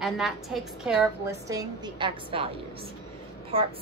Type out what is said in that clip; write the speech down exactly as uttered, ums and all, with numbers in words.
And that takes care of listing the x values. Part